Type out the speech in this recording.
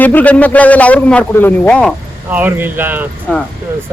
ಇಬ್ರು ಗಂಡ್ ಮಕ್ಳಾಗಲ್ಲ, ಅವ್ರಿಗೂ ಮಾಡ್ಕೊಡಿಲ್ಲ ನೀವು? ಅವ್ರಿಗಿಲ್ಲ.